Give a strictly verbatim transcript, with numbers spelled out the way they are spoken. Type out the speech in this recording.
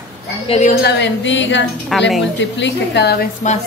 Que Dios la bendiga y le multiplique cada vez más.